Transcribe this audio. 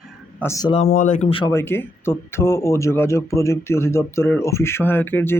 আসসালামু আলাইকুম সবাইকে। তথ্য ও যোগাযোগ প্রযুক্তি অধিদপ্তরের অফিস সহায়কের যে